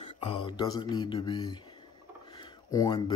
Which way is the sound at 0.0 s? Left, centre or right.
Centre.